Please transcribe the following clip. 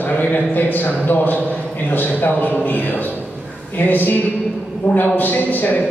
Aviones Texan 2 en los Estados Unidos. Es decir, una ausencia de